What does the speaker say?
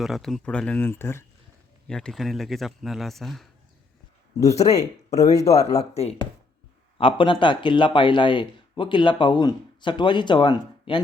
द्वारातून पुढे आल्यानंतर या ठिकाणी लगेच आपणाला असा दुसरे प्रवेशद्वार लागते. आपण आता किल्ला पाहिला आहे व किल्ला पाहून सटवाजी चव्हाण.